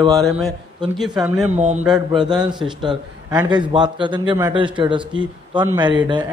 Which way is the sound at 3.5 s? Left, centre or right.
Centre.